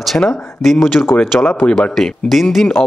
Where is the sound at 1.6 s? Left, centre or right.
Left.